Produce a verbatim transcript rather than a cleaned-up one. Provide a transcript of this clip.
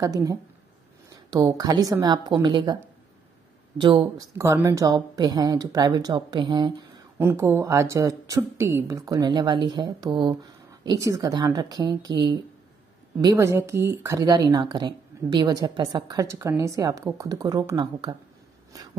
का दिन है, तो खाली समय आपको मिलेगा। जो गवर्नमेंट जॉब पे हैं, जो प्राइवेट जॉब पे हैं, उनको आज छुट्टी बिल्कुल मिलने वाली है। तो एक चीज़ का ध्यान रखें कि बेवजह की खरीदारी ना करें। बेवजह पैसा खर्च करने से आपको खुद को रोकना होगा।